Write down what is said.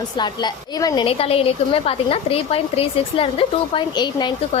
ஸ்லாட்ல. Even நினைத்தாலே இனிக்குமே பார்த்தீங்கன்னா 3.36ல இருந்து 2.89க்கு.